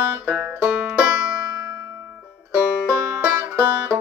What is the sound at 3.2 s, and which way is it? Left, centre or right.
Music, right.